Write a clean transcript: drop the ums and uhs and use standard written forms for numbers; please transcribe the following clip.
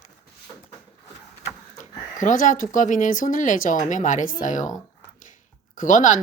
그러자 두꺼비는 손을 내저으며 말했어요. 그건 안